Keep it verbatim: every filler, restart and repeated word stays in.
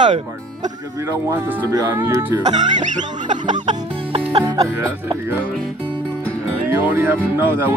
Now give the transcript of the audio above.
Because we don't want this to be on YouTube. Yes, there you go. Uh, you only have to know that.